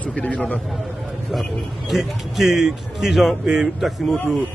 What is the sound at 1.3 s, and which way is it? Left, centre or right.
A man's voice, centre.